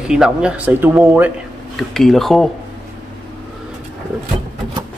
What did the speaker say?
Khí nóng nhá, sấy turbo đấy, cực kỳ là khô.